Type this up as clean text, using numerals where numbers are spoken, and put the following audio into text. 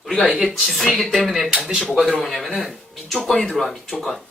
우리가 이게 지수이기 때문에 반드시 뭐가 들어오냐면은 밑조건이 들어와, 밑조건.